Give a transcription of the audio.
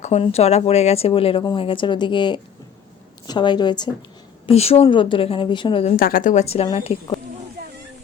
এখন চড়া পড়ে গেছে বলে এরকম হয়ে গেছে। আর ওদিকে সবাই রয়েছে। ভীষণ রোদ্দুর এখানে, ভীষণ রোদ্দুর, আমি তাকাতেও পারছিলাম না ঠিক করে।